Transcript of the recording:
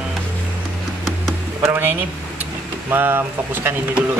Apa namanya ini? Memfokuskan ini dulu.